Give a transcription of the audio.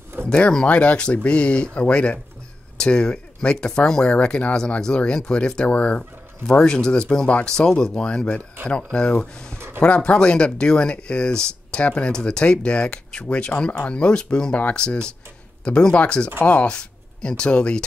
There might actually be a way to make the firmware recognize an auxiliary input if there were versions of this boombox sold with one, but I don't know. What I'll probably end up doing is tapping into the tape deck, which on most boomboxes, the boombox is off until the